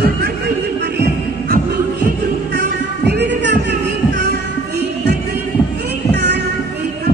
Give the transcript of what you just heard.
बढ़ती ही बढ़े, अपनी एकरूपता, विविधता में एकता, एक गति, एक ताल, एक।